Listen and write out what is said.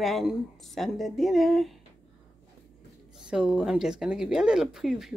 Sunday dinner. So I'm just gonna give you a little preview.